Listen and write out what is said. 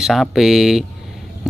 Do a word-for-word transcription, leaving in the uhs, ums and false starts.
Sapi.